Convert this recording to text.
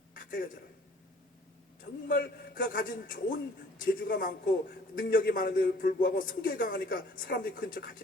가까이 가지 않아요. 정말 그가 가진 좋은 재주가 많고 능력이 많은데 불구하고 성격이 강하니까 사람들이 근처 가지.